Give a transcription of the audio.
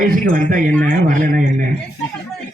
வயசுக்கு வந்தா என்ன, வரலன்னா என்ன?